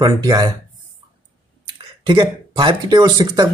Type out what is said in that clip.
20 आया, ठीक है। 5 की टेबल 6 तक।